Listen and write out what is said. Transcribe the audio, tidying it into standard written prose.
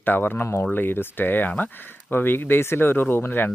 ടവറിന് മുകളിൽ ഈ ഒരു സ്റ്റേ ആണ്. അപ്പോൾ വീക്ക് ഡേയ്സിൽ ഒരു റൂമിന്